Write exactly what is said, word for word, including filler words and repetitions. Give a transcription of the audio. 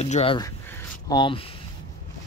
Driver. Um.